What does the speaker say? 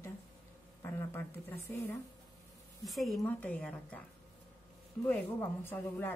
Para la parte trasera y seguimos hasta llegar acá. Luego vamos a doblar.